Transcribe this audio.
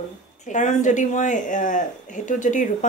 কাৰণ যদি মই সেইটো যদি।